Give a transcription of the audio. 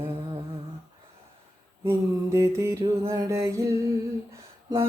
നിന്റെ തിരുനടയിൽ.